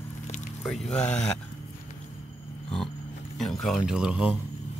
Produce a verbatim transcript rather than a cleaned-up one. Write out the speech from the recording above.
Where you at? Oh, yeah, I'm crawling into a little hole.